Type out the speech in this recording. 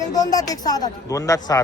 एक दोन दात, एक सहा दात. दोन दात, सहा.